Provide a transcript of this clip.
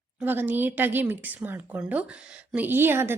ಇವಾಗ ನೀಟಾಗಿ ಮಿಕ್ಸ್ ಮಾಡಿಕೊಂಡು ಈ ಹದ.